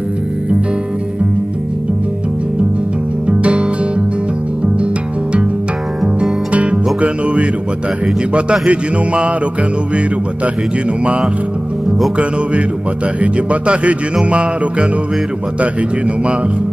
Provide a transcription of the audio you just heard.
O canoeiro bota a rede no mar. O canoeiro bota a rede no mar. O canoeiro bota a rede no mar. O canoeiro bota a rede no mar.